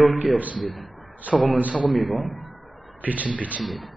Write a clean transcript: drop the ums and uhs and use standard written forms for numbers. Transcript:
게 없습니다. 소금은 소금이고 빛은 빛입니다.